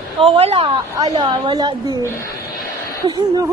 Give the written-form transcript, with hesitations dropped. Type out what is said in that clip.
Oh, wala. Ala, wala din.